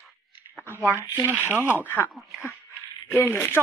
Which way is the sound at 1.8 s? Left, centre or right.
Left.